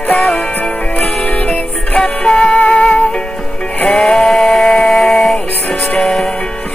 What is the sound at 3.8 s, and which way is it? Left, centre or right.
Music, centre.